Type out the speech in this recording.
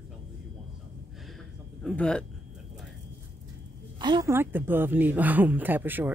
But I don't like the above knee type of short.